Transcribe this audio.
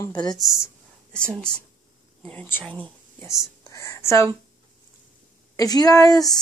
But this one's new and shiny. Yes. So, if you guys